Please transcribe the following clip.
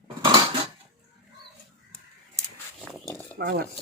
മാങ്ങ.